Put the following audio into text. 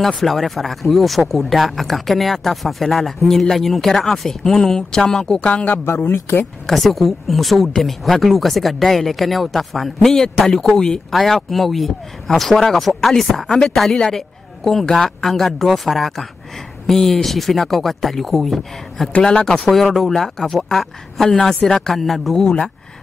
Ka fila wɛrɛ fara a kan. U y'o fɔ k'o da a kan. Kɛnɛya ta fanfɛla la, laɲiniw kɛra an fɛ minnu caman ko k'an ka baroni kɛ ka se k'u musow dɛmɛ, u hakiliw ka se ka dayɛlɛ kɛnɛyaw ta fan na. Min ye talikow ye, a y'a kumaw ye, a fɔra k'a fɔ halisa an bɛ tali la dɛ, ko nka an ka dɔ fara a kan. Min ye sifinnakaw ka talikow ye, a tilala ka fɔ yɔrɔ dɔw la k'a fɔ a hali n'an sera ka na duguw la.